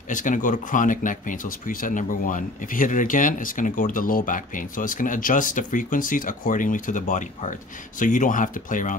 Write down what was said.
It's going to go to chronic neck pain. So it's preset number 1. If you hit it again, it's going to go to the low back pain. So it's going to adjust the frequencies accordingly to the body part. So you don't have to play around.